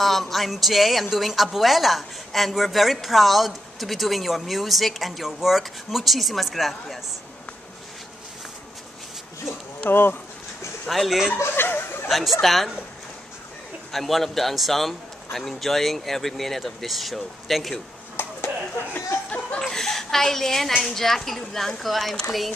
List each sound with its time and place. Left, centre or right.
0.0 s a woman's voice: centre
9.8 s speech: left
10.9 s a woman's voice: centre
11.3 s chuckle: left
12.1 s a woman's voice: centre
13.9 s a woman's voice: centre
18.2 s a sound: left
19.7 s a sound: centre
20.8 s a woman's voice: centre